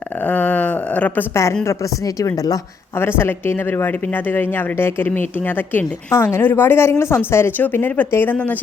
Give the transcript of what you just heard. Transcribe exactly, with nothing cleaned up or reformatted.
റെപ്രസ് parent representative ഉണ്ടല്ലോ, അവരെ select ചെയ്യുന്ന പരിപാടി, പിന്നെ അത് കഴിഞ്ഞ് അവരുടെയൊക്കെ ഒരു മീറ്റിംഗ്, അതൊക്കെ ഉണ്ട്. ആ അങ്ങനെ ഒരുപാട് കാര്യങ്ങൾ സംസാരിച്ചു. പിന്നെ ഒരു പ്രത്യേകത എന്താണെന്ന് വെച്ചാൽ.